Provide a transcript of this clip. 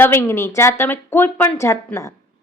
લવિંગની ચા તમે કોઈ પણ જાતના.